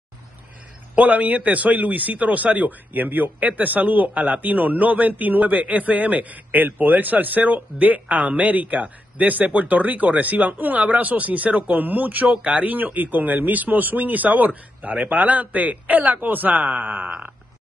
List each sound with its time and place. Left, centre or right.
0.9 s speech: right
12.7 s speech: right